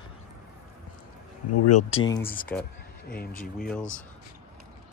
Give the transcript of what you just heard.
No real dings. It's got AMG wheels.